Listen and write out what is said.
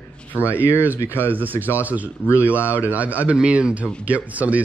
For my ears, because this exhaust is really loud, and I've been meaning to get some of these.